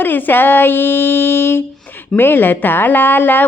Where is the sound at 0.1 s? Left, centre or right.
Left.